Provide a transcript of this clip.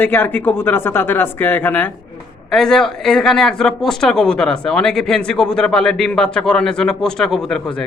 দেখি আর কি কবুতর আছে তাদের আজকে এখানে। এই যে এখানে একজোড়া পোস্টার কবুতর আছে। অনেকে ফেন্সি কবুতর পালে ডিম বাচ্চা করানোর জন্য পোস্টার কবুতর খোঁজে।